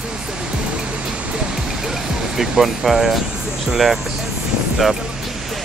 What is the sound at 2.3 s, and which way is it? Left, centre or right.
Speech, centre.